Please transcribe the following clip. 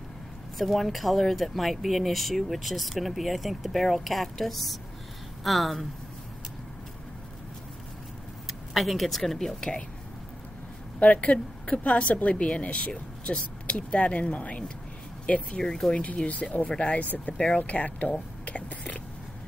The one color that might be an issue, which is going to be, I think, the barrel cactus. I think it's going to be okay. But it could possibly be an issue. Just keep that in mind if you're going to use the overdyes, that the barrel cactus.